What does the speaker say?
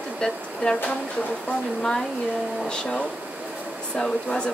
That they are coming to perform in my show, so it was a